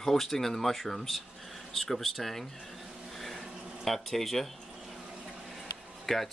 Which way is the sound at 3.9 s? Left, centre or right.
Centre.